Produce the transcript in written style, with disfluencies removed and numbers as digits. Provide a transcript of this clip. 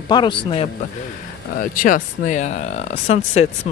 Парусные, частные, Sunset.